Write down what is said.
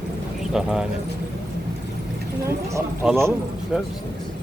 Şahane. Alalım mı? İster misiniz?